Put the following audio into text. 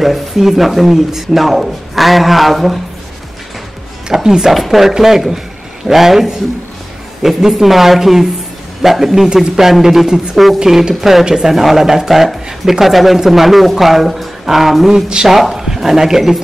Season up the meat. Now I have a piece of pork leg, right? If this mark is that the meat is branded, it's okay to purchase and all of that, because I went to my local meat shop and I get this.